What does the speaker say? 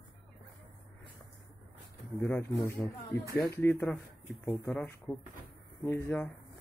Убирать можно и 5 литров, и полторашку нельзя.